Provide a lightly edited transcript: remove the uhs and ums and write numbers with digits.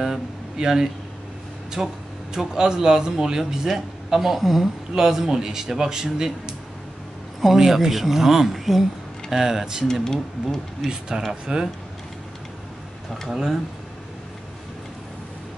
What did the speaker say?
Yani çok çok az lazım oluyor bize ama lazım oluyor işte. Bak şimdi Onu bunu yapıyorum, ha. Tamam mı? Güzel. Evet, şimdi bu üst tarafı takalım.